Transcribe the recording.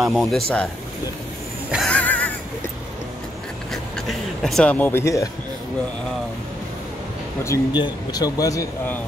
I'm on this side. That's why I'm over here. Well, what you can get with your budget,